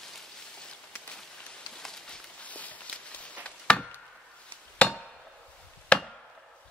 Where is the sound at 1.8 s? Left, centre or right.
Centre.